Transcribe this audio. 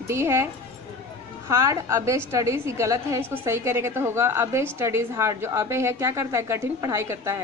D है hard अबे studies, ये गलत है, इसको सही करेंगे तो होगा अबे स्टडीज हार्ड। जो अबे है क्या करता है, कठिन पढ़ाई करता है।